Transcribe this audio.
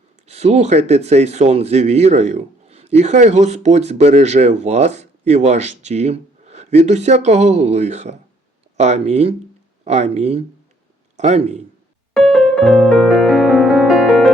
Слухайте цей сон з вірою, і хай Господь збереже вас і ваш дім від усякого лиха. Амінь, амінь, амінь.